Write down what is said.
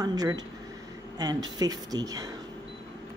150.